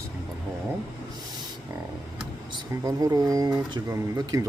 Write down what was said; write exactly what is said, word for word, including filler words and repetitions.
삼 번 홀. 어, 삼 번 홀은 지금 느낌.